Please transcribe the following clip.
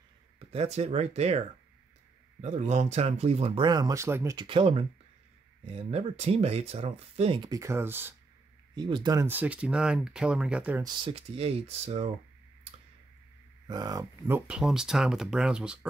But that's it right there. Another longtime Cleveland Brown, much like Mr. Kellerman. And never teammates, I don't think, because he was done in 69. Kellerman got there in 68. So Milt Plum's time with the Browns was